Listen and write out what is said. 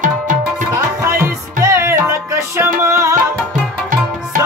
ستا ښایست دی لکه شمع.